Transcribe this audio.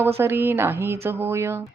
अवसरी नाहीच होय.